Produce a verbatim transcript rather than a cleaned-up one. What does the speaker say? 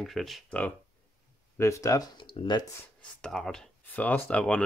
Anchorage. So with that, let's start. First I wanna